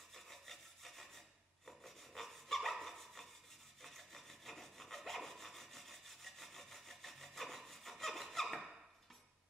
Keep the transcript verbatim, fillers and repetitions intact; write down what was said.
(no speech)